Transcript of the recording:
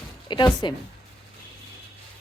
এটাও সেম।